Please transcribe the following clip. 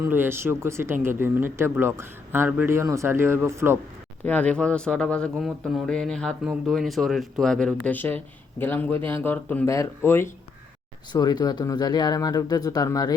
লই আইস্যি উগ্গো চিটাইঙ্গা 2 মিনিট্টা blog. আঁর video ন চাইলে অইবো ফ্লপ। তই আজি ফজর 6টা বাজে ঘুমত্তুন উডি এনি হাত মুখ ধুই এনি চরির তুয়াইবার উদ্দেশ্যে গেলাম গই দে আঁই ঘরত্তুন বের অই। চরি তুয়াইতো ন যাইলে আঁরে মারিবো দে জুতার মারি।